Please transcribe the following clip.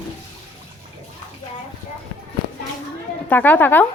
তাকাও তাকাও।